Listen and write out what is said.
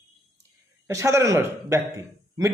সাধারণ ব্যক্তি।